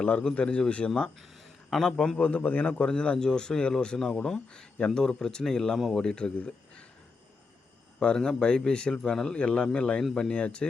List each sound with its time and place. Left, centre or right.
0.0 s a man's voice: centre
1.7 s a man's voice: centre
2.2 s a man's voice: left
7.9 s a man's voice: centre